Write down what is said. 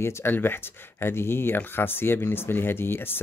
البحث. هذه هي الخاصية بالنسبة لهذه.